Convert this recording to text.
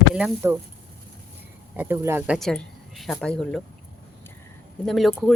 এলাম তো এতগুলো আগাছার সাফাই হলো, কিন্তু আমি লক্ষ্য।